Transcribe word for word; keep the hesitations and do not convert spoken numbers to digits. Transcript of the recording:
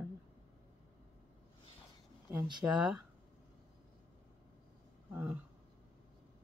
Yan siya. Ah.